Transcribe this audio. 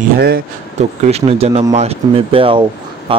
है तो कृष्ण जन्माष्टमी पे आओ।